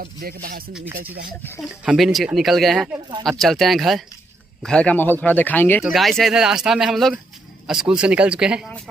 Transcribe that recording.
देख बाहर से निकल चुका है, हम भी निकल गए हैं। अब चलते हैं घर, घर का माहौल थोड़ा दिखाएंगे। तो गाइस इधर रास्ता में हम लोग स्कूल से निकल चुके हैं।